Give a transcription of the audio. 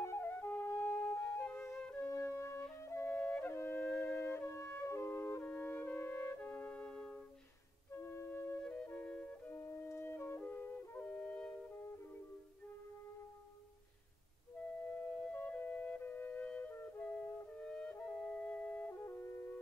(no speech)